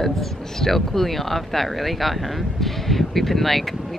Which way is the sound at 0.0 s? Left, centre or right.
Centre.